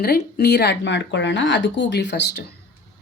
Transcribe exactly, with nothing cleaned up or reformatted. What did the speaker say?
ಅಂದರೆ ನೀರು ಆ್ಯಡ್ ಮಾಡ್ಕೊಳ್ಳೋಣ. ಅದು ಕೂಗಲಿ ಫಸ್ಟು.